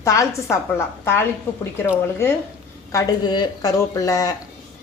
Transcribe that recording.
தாளித்து சாப்பிட்லாம். தாளிப்பு பிடிக்கிறவங்களுக்கு கடுகு, கருவேப்பிலை.